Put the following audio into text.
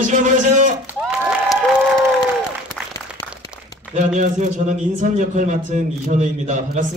시간 보내세요. 네, 안녕하세요. 저는 인선 역할 맡은 이현우입니다. 반갑습니다.